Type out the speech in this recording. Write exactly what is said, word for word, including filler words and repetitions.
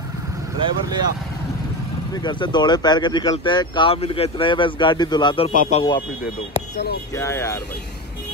Driver ले आ। अपने घर से दौड़े पैर के निकलते हैं, काम इनका इतना है, बस गाड़ी धुला दो और पापा को वापस दे दो। चलो क्या यार भाई।